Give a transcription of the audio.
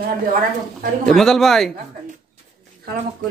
মোজাল ভাই।